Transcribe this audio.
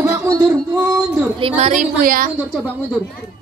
Coba mundur, mundur. 5.000 ya. Mundur, coba mundur.